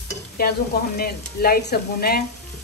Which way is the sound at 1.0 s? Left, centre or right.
Left.